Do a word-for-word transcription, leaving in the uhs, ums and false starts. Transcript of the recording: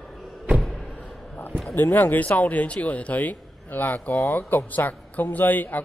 Đến với hàng ghế sau thì anh chị có thể thấy là có cổng sạc không dây, à,